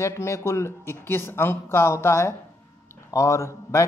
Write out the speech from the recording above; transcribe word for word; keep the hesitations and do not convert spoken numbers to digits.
Set में कुल इक्कीस अंक का होता है और बैठ।